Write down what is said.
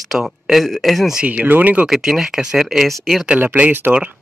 Esto es sencillo. Lo único que tienes que hacer es irte a la Play Store.